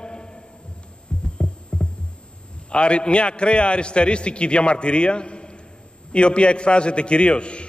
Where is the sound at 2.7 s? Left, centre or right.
Left.